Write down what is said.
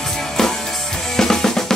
(no speech)